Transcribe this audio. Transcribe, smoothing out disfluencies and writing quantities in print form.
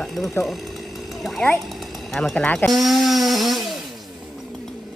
Đúng chỗ. Giỏi đấy. Một cái lá cây.